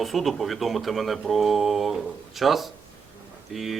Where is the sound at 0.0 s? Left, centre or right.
Centre.